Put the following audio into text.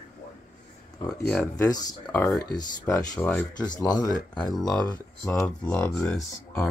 But yeah, this art is special. I just love it. I love, love, love this art.